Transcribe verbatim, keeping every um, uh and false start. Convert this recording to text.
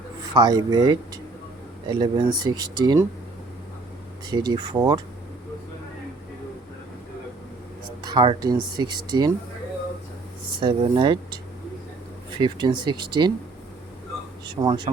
Five eight eleven sixteen three four thirteen sixteen seven eight fifteen sixteen সমান সমান।